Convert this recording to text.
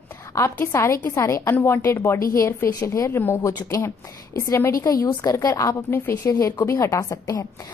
आपके सारे के सारे unwanted body hair, facial hair remove हो चुके हैं। इस रेमेडी का यूज कर कर आप अपने फेशियल हेयर को भी हटा सकते हैं।